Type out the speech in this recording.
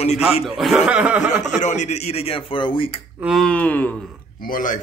Need to eat. You don't need to eat again for a week. More life.